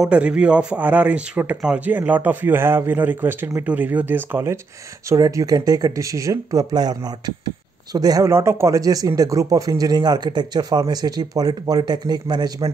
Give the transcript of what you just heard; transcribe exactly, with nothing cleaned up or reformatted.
A review of R R Institute of Technology, and a lot of you have you know requested me to review this college so that you can take a decision to apply or not. So they have a lot of colleges in the group of engineering, architecture, pharmacy, poly polytechnic, management.